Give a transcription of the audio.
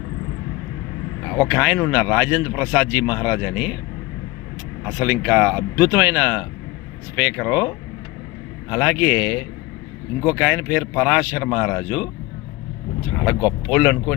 ఒక ఆయన ఉన్నారు, రాజేంద్ర ప్రసాద్జీ మహారాజ్ అని, అసలు ఇంకా అద్భుతమైన స్పీకరు. అలాగే ఇంకొక ఆయన పేరు పరాశర మహారాజు, చాలా గొప్పోళ్ళు అనుకోండి.